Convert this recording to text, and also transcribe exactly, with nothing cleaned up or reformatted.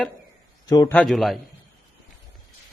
চৌঠা জুলাই।